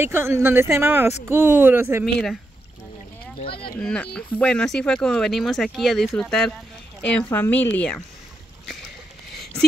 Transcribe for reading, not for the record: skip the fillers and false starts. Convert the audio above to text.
Donde está mamá oscuro se mira. No. Bueno, así fue como venimos aquí a disfrutar en familia.